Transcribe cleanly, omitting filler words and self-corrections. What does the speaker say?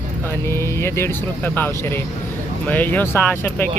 आणि हे 150 रुपये पावशेर आहे. मग ह्यो 600 रुपये.